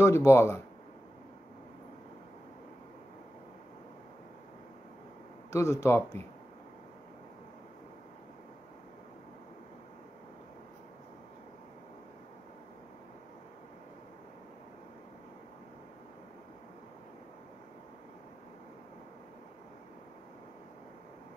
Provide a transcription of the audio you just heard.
Show de bola. Tudo top.